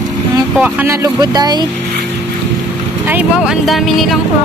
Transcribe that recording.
Kuha ka na lugod ay. Ay, wow, ang dami nilang.